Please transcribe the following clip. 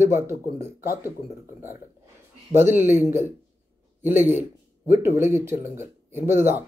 எதிர்பார்த்து கொண்டு காத்து கொண்டிருக்கின்றார்கள். பதில் இல்லையுங்கள், இல்லையேல் விட்டு விலகிச் செல்லுங்கள் என்பதுதான்.